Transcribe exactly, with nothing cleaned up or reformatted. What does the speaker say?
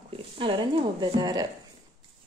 Qui. Allora andiamo a vedere.